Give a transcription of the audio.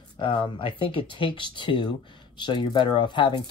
I think it takes two, so you're better off having